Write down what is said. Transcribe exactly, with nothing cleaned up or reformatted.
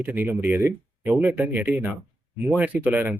Metre நீளமுடையது. எவ்வளோ ton எடைனா மூவாயிரத்தி தொள்ளாயிரம்.